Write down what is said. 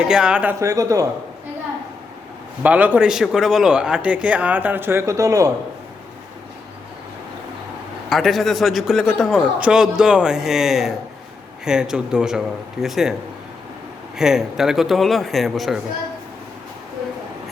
একে 8 আর 6 কত? ভালো করে হিসেব করে বলো। 8 একে 8 আর 6 কত হলো? 8-এর সাথে 6 যোগ করলে কত হয়? 14। হ্যাঁ হ্যাঁ, 14 বসাবা, ঠিক আছে। হ্যাঁ, তাহলে কত হলো? হ্যাঁ, বসাও এখন।